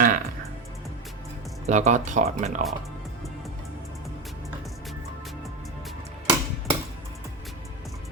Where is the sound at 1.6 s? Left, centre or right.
Right.